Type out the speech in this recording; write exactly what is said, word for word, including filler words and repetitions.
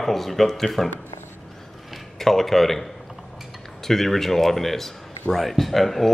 Have got different color coding to the original Ibanez. Right. And all